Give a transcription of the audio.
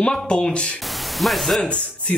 Uma ponte. Mas antes, se